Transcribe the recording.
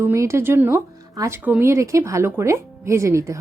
2 মিনিটের জন্য আঁচ কমিয়ে রেখে ভালো করে ভেজে নিতে হবে।